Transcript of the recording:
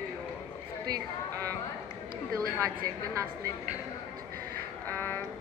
В тих делегаціях, де нас не підтримують.